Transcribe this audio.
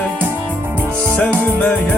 Sevmeye.